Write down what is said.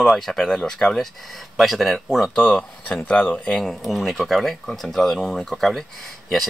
No vais a perder los cables, vais a tener uno todo centrado en un único cable, concentrado en un único cable, y así.